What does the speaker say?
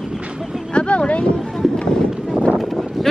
Ah bah, on l'a.